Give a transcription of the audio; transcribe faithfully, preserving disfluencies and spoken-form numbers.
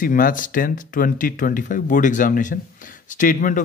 Maths tenth twenty twenty-five board examination. Statement of